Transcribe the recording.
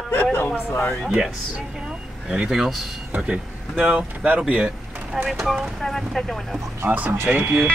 I'm sorry. Yes. Anything else? Anything else? Okay. No, that'll be it. That'll be 407, second window. Awesome. Thank you.